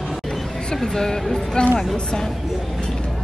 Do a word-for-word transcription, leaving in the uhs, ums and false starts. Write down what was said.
Super good. I don't like this scent.